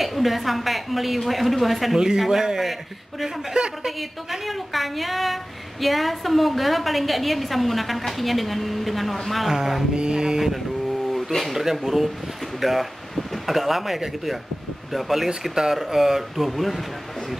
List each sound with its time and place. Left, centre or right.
0.0 s a woman's voice: centre
2.0 s a man's voice: centre
3.8 s a woman's voice: centre
9.9 s a sound: right
11.1 s a sound: centre
11.5 s a woman's voice: centre